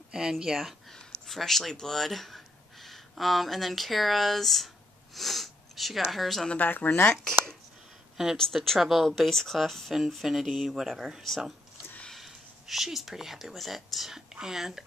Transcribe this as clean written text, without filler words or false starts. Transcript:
And yeah, freshly blood. And then Kara's, she got hers on the back of her neck. And it's the Treble Bass Clef Infinity whatever. So she's pretty happy with it. And